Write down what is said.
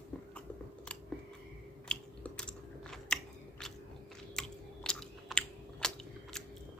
(no speech)